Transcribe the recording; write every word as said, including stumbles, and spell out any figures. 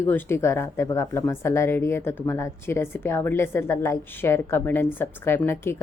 गोष्टी करा. ते बघा, आपला मसाला रेडी आहे. तर तुम्हाला आजची रेसिपी आवडली असेल तर like, share, comment आणि सबस्क्राईब नक्की करा.